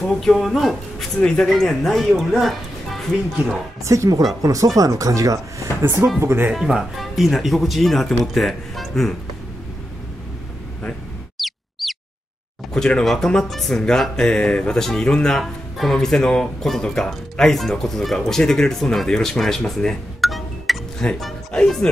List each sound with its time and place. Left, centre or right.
0.1 s speech: centre
3.8 s speech: right
5.8 s speech: right
6.5 s speech: centre
11.3 s a sound: centre
12.7 s speech: centre